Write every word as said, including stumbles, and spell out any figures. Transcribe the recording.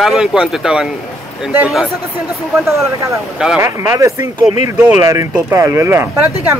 ¿En cuánto estaban en total? De mil setecientos cincuenta dólares cada uno. Cada uno. Más, más de cinco mil dólares en total, ¿verdad? Prácticamente.